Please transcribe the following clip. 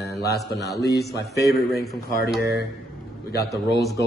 And last but not least, my favorite ring from Cartier. We got the rose gold.